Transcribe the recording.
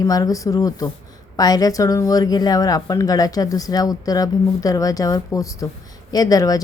मार्ग सुरू होतो. पायऱ्या चढून वर गेल्यावर आपण गडाच्या दुसऱ्या उत्तराभिमुख दरवाजावर पोहोचतो. या दरवाजा.